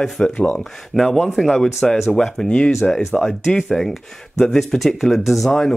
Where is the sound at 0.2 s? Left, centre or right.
Centre.